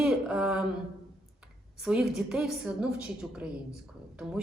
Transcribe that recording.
Своїх дітей все одно вчіть українською, тому